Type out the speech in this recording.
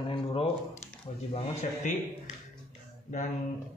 Enduro wajib banget safety. Dan